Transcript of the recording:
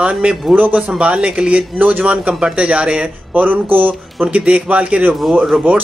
में बूढ़ों को संभालने के लिए नौजवान कम पड़ते जा रहे हैं और उनको उनकी देखभाल के रोबोट्स।